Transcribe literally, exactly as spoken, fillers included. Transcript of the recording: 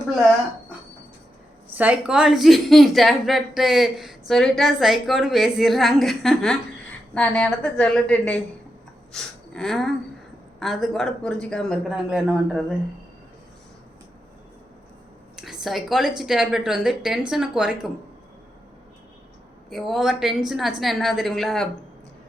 Psychology tablet சொல்லிட்டா சைக்கோன்னு பேசிடுறாங்க. நான் இடத்த சொல்லிட்டேன்டி. ஆ, அது கூட புரிஞ்சிக்காமல் இருக்கிறாங்களே, என்ன பண்ணுறது? சைக்காலஜி டேப்லெட் வந்து டென்ஷனை குறைக்கும். ஓவர் டென்ஷன் ஆச்சுன்னா என்ன தெரியுங்களா?